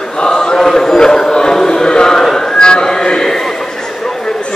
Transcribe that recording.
Last one for Claudio Number 8.